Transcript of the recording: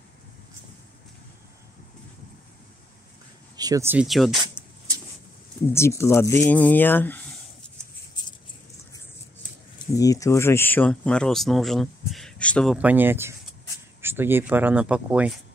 Еще цветет дипладения. Ей тоже еще мороз нужен, чтобы понять, что ей пора на покой.